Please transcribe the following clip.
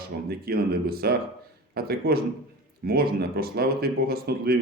Який на небесах, а також можна прославити Бога.